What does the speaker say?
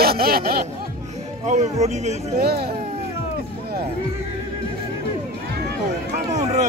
Awe Ronnie Mayfield. Oh, come on, Ray.